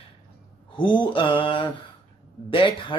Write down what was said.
Who that.